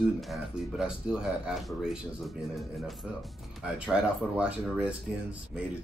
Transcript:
Student athlete, but I still had aspirations of being in the NFL. I tried out for the Washington Redskins, made it.